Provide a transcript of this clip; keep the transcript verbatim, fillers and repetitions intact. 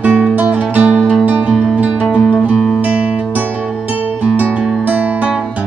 (no speech)